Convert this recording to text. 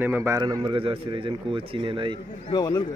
12 नम्बरको जर्सी रहेछन्, को चिनेन है।